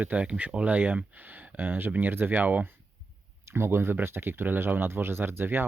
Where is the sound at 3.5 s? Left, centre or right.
Right.